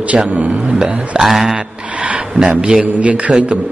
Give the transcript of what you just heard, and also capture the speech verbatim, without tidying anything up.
ចឹងស្អាតណា។ យើងយើងឃើញ។